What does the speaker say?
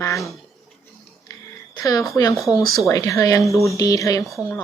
มัง เธอยังคงสวย เธอยังดูดี เธอยังคงหล่อ